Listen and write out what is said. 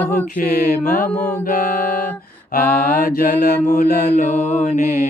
క్షేమముగా ఆ జలములలోనే.